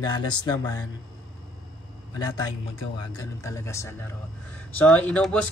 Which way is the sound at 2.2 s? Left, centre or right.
Centre.